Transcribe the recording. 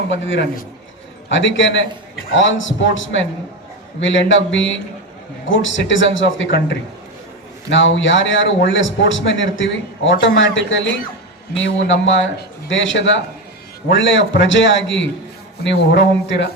ಬಂದಿದ್ದೀರಾ ನೀವು. ಅದಕ್ಕೇನೆ all sportsmen will end up being good citizens of the country. ನಾವು ಯಾರ್ಯಾರು ಒಳ್ಳೆ ಸ್ಪೋರ್ಟ್ಸ್ಮೆನ್ ಇರ್ತೀವಿ, ಆಟೋಮ್ಯಾಟಿಕಲಿ ನೀವು ನಮ್ಮ ದೇಶದ ಒಳ್ಳೆಯ ಪ್ರಜೆಯಾಗಿ ನೀವು ಹೊರಹೊಮ್ತೀರ.